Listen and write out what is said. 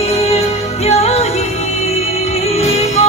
又一。